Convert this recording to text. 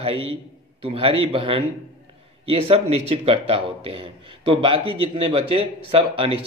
भाई, तुम्हारी बहन, ये सब निश्चित कर्ता होते हैं। तो बाकी जितने बचे सब अनिश्चित।